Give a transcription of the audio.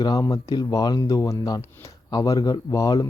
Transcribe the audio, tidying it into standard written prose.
கிராமத்தில் வாழ்ந்து வந்தான். அவர்கள் வாழும்.